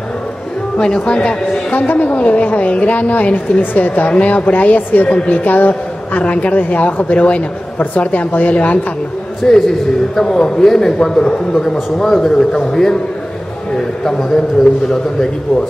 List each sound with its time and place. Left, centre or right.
0.7 s speech: left
1.7 s a woman's voice: left
6.2 s a woman's voice: left
9.5 s a man's voice: centre
12.1 s a man's voice: centre
12.4 s a man's voice: centre
14.0 s a man's voice: centre